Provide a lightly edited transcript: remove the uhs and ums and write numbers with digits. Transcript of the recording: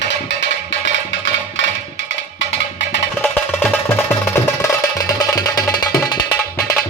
(no speech)